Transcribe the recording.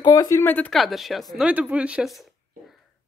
Какого фильма этот кадр сейчас? Но это будет сейчас.